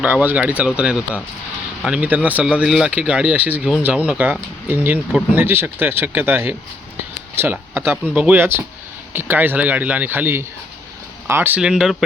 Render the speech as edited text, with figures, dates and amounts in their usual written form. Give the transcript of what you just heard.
आवाज गाडी चालवताना येत होता आणि मी त्यांना सल्ला दिलेला की गाडी अशीच घेऊन जाऊ नका, इंजिन फुटण्याची शक्यता आहे. चला, आता आपण बघूयाच की काय झालं गाडीला. आणि खाली 8 सिलेंडर.